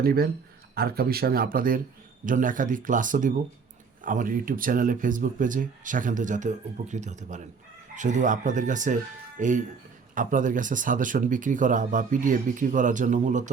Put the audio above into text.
নেবেন। আর একটা বিষয়, আমি আপনাদের জন্য একাধিক ক্লাসও দিব আমার ইউটিউব চ্যানেলে, ফেসবুক পেজে, সেখান থেকে যাতে উপকৃত হতে পারেন। শুধু আপনাদের কাছে সাজেশন বিক্রি করা বা পিডিএফ বিক্রি করার জন্য মূলত।